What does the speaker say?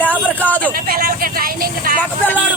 Labour కాదు, మగ పిల్లాడు.